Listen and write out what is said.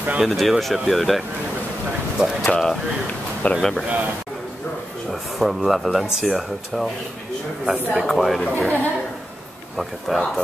In the dealership the other day, but I don't remember. From La Valencia Hotel. I have to be quiet in here. Look at that though.